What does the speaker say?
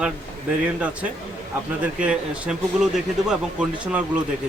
Variant আছে। আপনাদেরকে শ্যাম্পুগুলো দেখে দেবো এবং কন্ডিশনারগুলো দেখে।